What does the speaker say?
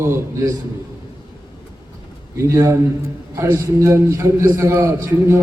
냈습니다. 위대한 80년 현대사가 증명.